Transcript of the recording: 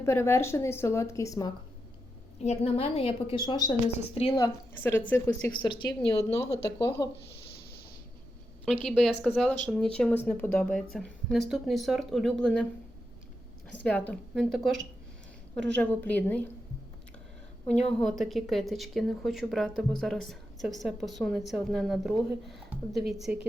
Неперевершений солодкий смак. Як на мене, я поки що ще не зустріла серед цих усіх сортів ні одного такого, який би я сказала, що мені чимось не подобається. Наступний сорт — улюблене свято. Він також рожевоплідний. У нього такі китички, не хочу брати, бо зараз це все посунеться одне на друге. От дивіться, які.